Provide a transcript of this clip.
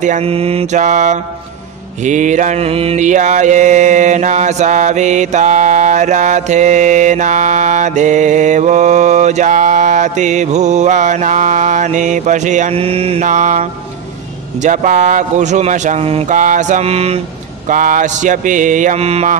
हिरण्ययेन सविता रथेन देवो जाति भुवनानि पश्यन्ना। जपाकुसुमशङ्कासं काश्यपेयं।